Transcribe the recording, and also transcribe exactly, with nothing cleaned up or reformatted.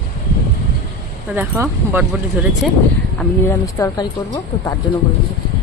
তো দেখো বটবটি ধরেছে, আমি নিরামিষ তরকারি করব, তো তার জন্য বললাম।